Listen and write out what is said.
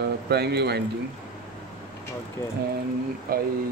Primary winding. Okay. And I